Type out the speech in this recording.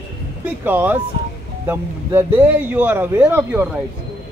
Because the day you are aware of your rights,